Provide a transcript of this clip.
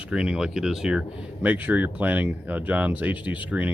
Screening like it is here, make sure you're planting John's HD screening.